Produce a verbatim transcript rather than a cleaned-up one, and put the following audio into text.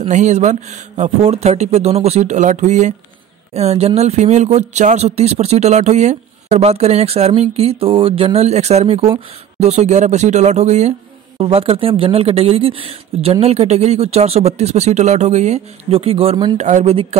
नहीं है इस बार, फोर थर्टी पे दोनों को सीट अलाट हुई है। जनरल फीमेल को चार सौ तीस पर सीट अलाट हुई है। अगर बात करें एक्स आर्मी की तो general ex army को दो सौ ग्यारह पर सीट अलाट हो गई है। तो बात करते हैं अब जनरल कैटेगरी की, तो जनरल कैटेगरी को चार सौ बत्तीस पर सीट अलाट हो गई है, जो कि गवर्नमेंट आयुर्वेदिक।